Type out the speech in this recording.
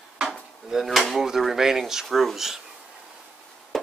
And then remove the remaining screws.